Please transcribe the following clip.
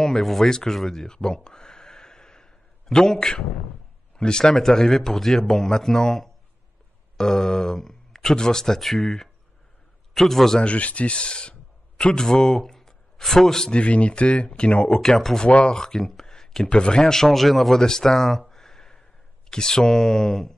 Mais vous voyez ce que je veux dire. Bon. Donc, l'islam est arrivé pour dire, bon, maintenant, toutes vos statues, toutes vos injustices, toutes vos fausses divinités qui n'ont aucun pouvoir, qui ne peuvent rien changer dans vos destins, qui sont